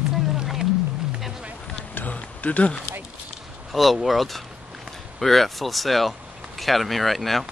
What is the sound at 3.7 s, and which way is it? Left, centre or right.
Speech, centre.